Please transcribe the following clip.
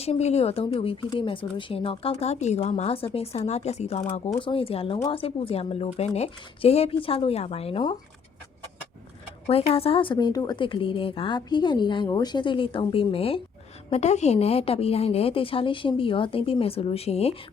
ရှင်းပြီးလေးကိုအသုံးပြုပြီးဖြီးပေးမယ်ဆိုလို့ရှိရင်တော့ကောက်သားပြေသွားမှာဆံပင်ဆံသားပျက်စီးသွားမှာကိုစိုးရိမ်စရာလုံးဝစိတ်ပူစရာမလိုဘဲနဲ့ရဲရဲဖြီးချလို့ရပါတယ်နော်။ဝယ်ကာစားဆံပင်တုအစ်စ်ကလေးတွေကဖြီးကန်ဒီတိုင်းကိုရှင်းစိတ်လေးသုံးပေးမယ်။မတက်ခင်နဲ့တက်ပြီးတိုင်းလည်းတေချာလေးရှင်းပြီးတော့တင်ပေးမယ်ဆိုလို့ရှိရင်။